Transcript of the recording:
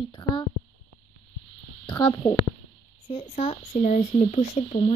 Ultra Ultra Pro. C'est ça, c'est les pochettes pour moi.